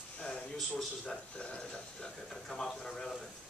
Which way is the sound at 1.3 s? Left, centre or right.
Centre.